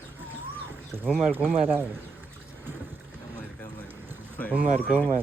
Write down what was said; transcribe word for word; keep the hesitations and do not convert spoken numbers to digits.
ઘુમાર ઘુમાર આવે, ઘુમાર ઘુમાર.